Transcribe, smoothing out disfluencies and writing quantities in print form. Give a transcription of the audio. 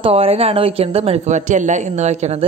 തോരനാണ് വെക്കുന്നത്, മെഴുക്ക് പുരട്ടിയല്ല ഇന്ന് വെക്കണത്.